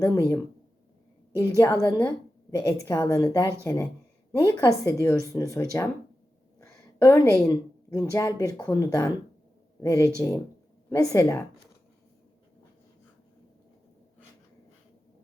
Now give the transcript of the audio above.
Mıyım? İlgi alanı ve etki alanı derken neyi kastediyorsunuz hocam? Örneğin güncel bir konudan vereceğim. Mesela.